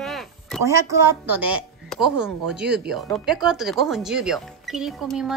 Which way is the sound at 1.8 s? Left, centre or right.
Centre.